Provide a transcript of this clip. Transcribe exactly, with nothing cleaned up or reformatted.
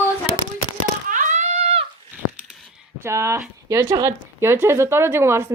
잘 보고 있습니다. 아! 자, 열차가 열차에서 떨어지고 말았습니다.